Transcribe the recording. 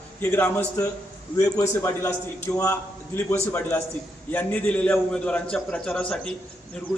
हे ग्रामस्थ विवेक वळसे पाटील असतील किंवा दिलीप वळसे पाटील असतील यांनी दिलेल्या उमेदवारांच्या प्रचारासाठी निरगुड.